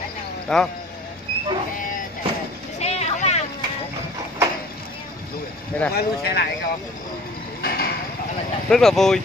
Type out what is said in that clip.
Đó. Đây này. Rất là vui.